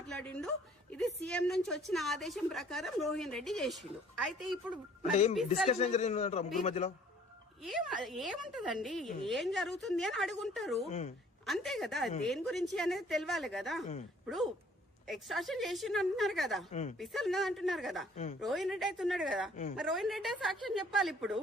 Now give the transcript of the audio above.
మాట్లాడిండు. ఇది సీఎం నుంచి వచ్చిన ఆదేశం ప్రకారం రోహిన్ రెడ్డి చేసిండు. అయితే ఇప్పుడు అంటే ఏం డిస్కషన్ జరిగిందంటారు ముగ్గురు మధ్యలో? ఏముంటదండి, ఏం జరుగుతుంది అని అడుగుంటారు అంతే కదా. దేని గురించి అనేది తెలియాలి కదా. ఇప్పుడు ఎక్స్ట్రాషన్ చేసిండు అంటున్నారు కదా, పిస్తల్ ఉన్నది అంటున్నారు కదా, రోహిన్ రెడ్డి అయితే ఉన్నాడు కదా, మరి రోహిన్ రెడ్డి సాక్ష్యం చెప్పాలి ఇప్పుడు.